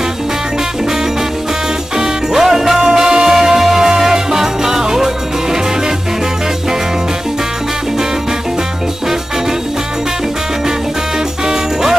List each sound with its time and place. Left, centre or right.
2.0 s music: centre